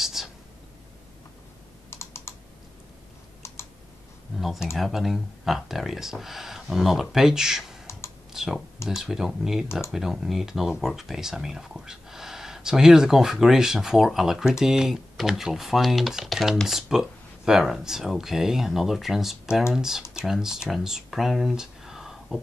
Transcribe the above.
Nothing happening. Ah, there he is. Another page. So this we don't need, that we don't need, another workspace, I mean, of course. So here's the configuration for Alacritty. Control find, transparent. Okay, another transparent, transparent.